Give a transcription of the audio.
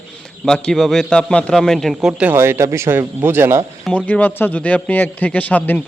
বা কিভাবে তাপমাত্রা মেনটেন করতে হয় এটা বিষয়ে বোঝে না। মুরগির বাচ্চা যদি আপনি 1 থেকে 7 দিন।